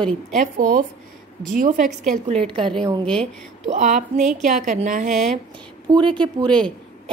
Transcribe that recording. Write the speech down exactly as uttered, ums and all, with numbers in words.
Sorry, f of g of x calculate कर रहे होंगे, तो आपने क्या करना है, पूरे के पूरे।